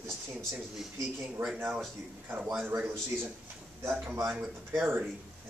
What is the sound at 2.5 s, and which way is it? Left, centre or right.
Speech, right.